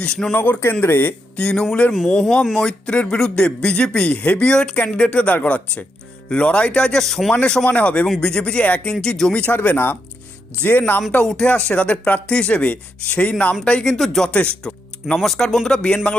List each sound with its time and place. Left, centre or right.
0.0 s speech: centre
0.3 s speech: left
1.4 s speech: centre
1.6 s speech: left
2.0 s speech: centre
7.6 s speech: left; by 9.3 s centre
9.3 s speech: left
11.4 s speech: centre